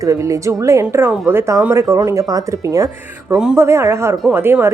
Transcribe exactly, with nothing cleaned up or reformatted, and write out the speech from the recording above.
Village. உள்ளே enter ஆகும்போதே தாமரை குளம் நீங்கள் பார்த்துருப்பீங்க, ரொம்பவே அழகாக இருக்கும். அதே மாதிரி.